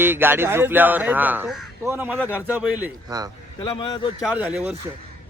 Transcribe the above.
गाडी झुपल्यावर. आहेच ना, आहेच ना. तो ना माझा घरचा बैल आहे. त्याला माझा तो 4 झाले वर्ष.